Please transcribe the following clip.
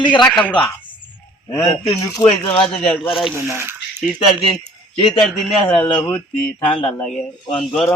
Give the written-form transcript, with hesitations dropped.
লিগে রাখতাম ওরা। হ্যাঁ, তুমি কইছো বাদে একবার আইবো না। শীতের দিন একলা হুতি ঠান্ডা লাগে, অন গরম।